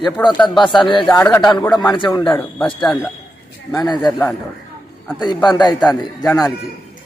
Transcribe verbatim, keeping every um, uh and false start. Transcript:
ఎప్పుడు వస్తుంది బస్ అని అడగటానికి కూడా మనిషి ఉండాడు బస్ స్టాండ్లో, మేనేజర్ లాంటి వాడు. అంత ఇబ్బంది అవుతుంది జనాలకి.